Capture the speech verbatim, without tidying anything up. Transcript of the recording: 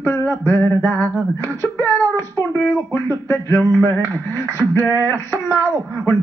La verdad, si hubiera respondido cuando te llamé, si hubieras amado cuando